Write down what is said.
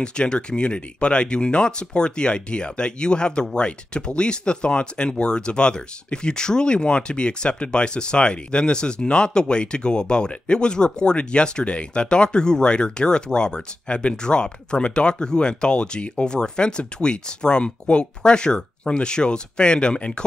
Transgender community, but I do not support the idea that you have the right to police the thoughts and words of others. If you truly want to be accepted by society, then this is not the way to go about it. It was reported yesterday that Doctor Who writer Gareth Roberts had been dropped from a Doctor Who anthology over offensive tweets from, quote, pressure from the show's fandom and